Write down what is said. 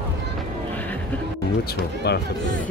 Mucho para foto.